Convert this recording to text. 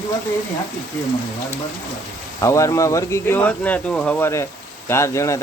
એ વાત એની સાચી જ છે, મને વાર બાર ન લાગે. હવારમાં વર્ગી ગયો હોત ને તું, હવારે ચાર જણા.